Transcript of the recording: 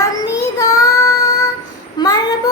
വന്നിതാ മഴ.